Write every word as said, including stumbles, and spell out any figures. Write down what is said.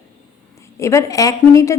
এবার এক মিনিটের।